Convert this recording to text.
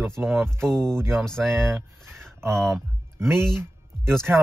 The floor and food, you know what I'm saying? Me, it was kind of